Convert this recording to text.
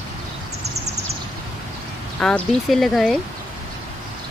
आप भी इसे लगाएं।